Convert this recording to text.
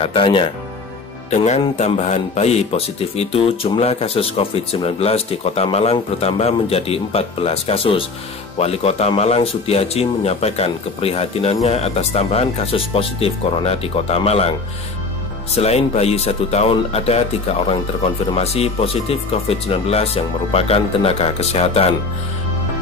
Katanya. Dengan tambahan bayi positif itu, jumlah kasus COVID-19 di Kota Malang bertambah menjadi 14 kasus. Wali Kota Malang Sutiaji menyampaikan keprihatinannya atas tambahan kasus positif corona di Kota Malang. Selain bayi 1 tahun, ada 3 orang terkonfirmasi positif COVID-19 yang merupakan tenaga kesehatan.